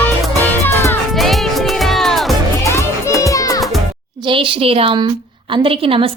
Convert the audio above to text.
జై శ్రీరామ్, జై శ్రీరామ్. అందరికీ నమస్కారం.